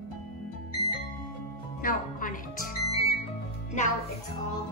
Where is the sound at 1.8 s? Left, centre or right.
Left.